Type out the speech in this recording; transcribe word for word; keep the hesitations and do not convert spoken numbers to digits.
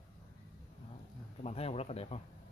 Đó, các bạn thấy không, rất là đẹp không?